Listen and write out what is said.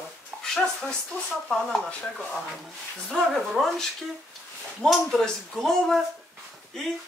Przez Chrystusa Pana naszego. Amen. Zdrowie w rączki, mądrość w głowę i